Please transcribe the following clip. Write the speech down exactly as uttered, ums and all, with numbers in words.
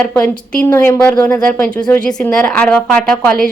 पंच तीन नोव्हेंबर दोन हजार पंचवीस रोजी सिन्नर आडवा फाटा कॉलेज.